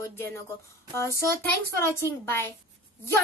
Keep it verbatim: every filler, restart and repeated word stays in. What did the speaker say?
नको. So thanks for watching, bye.